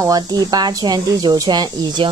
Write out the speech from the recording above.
我第8圈、第9圈已经。